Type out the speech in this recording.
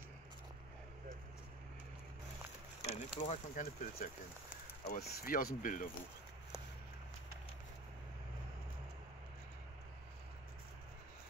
Ja, in Flora kann man keine Pilze erkennen. Aber es ist wie aus dem Bilderbuch.